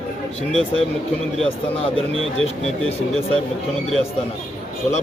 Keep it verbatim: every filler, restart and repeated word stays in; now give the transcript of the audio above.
शिंदेसाहेब मुख्यमंत्री असताना, आदरणीय ज्येष्ठ नेते शिंदेसाहेब मुख्यमंत्री असताना सोलापूर.